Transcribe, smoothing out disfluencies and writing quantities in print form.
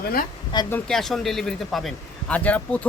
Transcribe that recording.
না, একদম cash on ডেলিভারিতে পাবেন। আর যারা প্রথম